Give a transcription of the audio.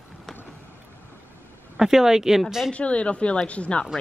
I feel like in Eventually it'll feel like she's not